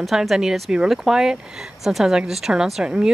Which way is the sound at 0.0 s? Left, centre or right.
Centre.